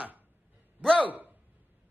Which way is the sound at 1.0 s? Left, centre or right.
Right.